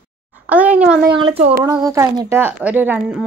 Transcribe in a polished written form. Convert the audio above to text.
അത് കഴിഞ്ഞ് വന്ന് ഞങ്ങൾ ചോറൂണൊക്കെ കഴിഞ്ഞിട്ട് ഒരു